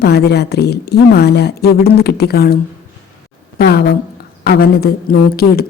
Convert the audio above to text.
പാതിരാത്രിയിൽ ഈ മാല എവിടുന്ന് കിട്ടിക്കാണും? പാവം, അവനത് നോക്കിയെടുത്തു.